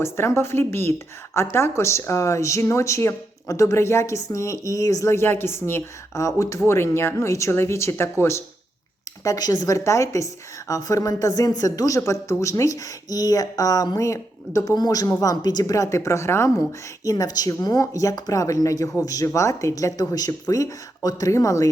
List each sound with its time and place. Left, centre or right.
0.0 s a woman's voice: left
5.1 s a woman's voice: left
9.2 s a woman's voice: left